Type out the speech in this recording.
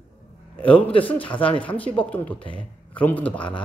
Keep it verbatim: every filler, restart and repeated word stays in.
여러분들 순자산이 삼십억 정도 돼. 그런 분도 많아.